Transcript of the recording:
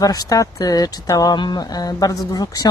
Warsztaty, czytałam bardzo dużo książek.